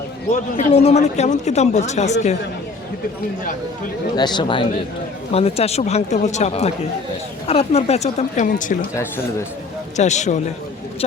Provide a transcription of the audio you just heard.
এগুলো অনুমানিক কেমন কি দাম বলছে আজকে? 400 ভাঙ্গে। মানে 400 ভাঙতে বলছে আপনাকে। আর আপনার বেচার দাম কেমন ছিল? 400 বেশি। 400 হলে।